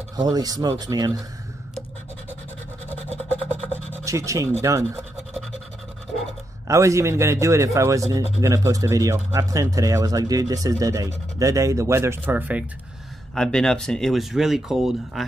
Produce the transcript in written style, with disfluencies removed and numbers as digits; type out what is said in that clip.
Holy smokes, man. Cha-ching, done. I was even gonna do it if I was gonna post a video. I planned today. I was like, dude, this is the day. The day, the weather's perfect. I've been up since it was really cold. I